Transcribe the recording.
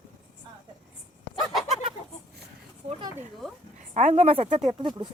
Photo దిగు. ఇంకో మా సత్య తీస్తుంది ఇప్పుడు.